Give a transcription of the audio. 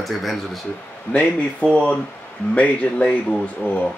Take advantage of the shit. Name me 4 major labels or